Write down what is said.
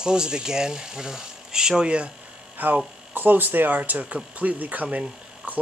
Close it again. I'm going to show you how close they are to completely come in.